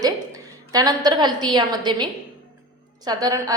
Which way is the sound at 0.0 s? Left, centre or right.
Centre.